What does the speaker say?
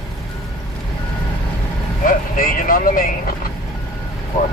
Yeah, staging on the main.